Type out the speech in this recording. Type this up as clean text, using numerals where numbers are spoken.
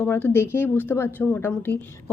তোমরা তো দেখেই বুঝতে পারছো মোটামুটি।